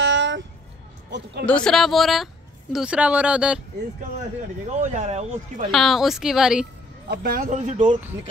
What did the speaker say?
दूसरा बोरा, दूसरा बोरा उधर। इसका तो ऐसे कट जाएगा, वो जा रहा है, वो उसकी बारी। हाँ, उसकी बारी। अब मैं ना थोड़ी सी डोर।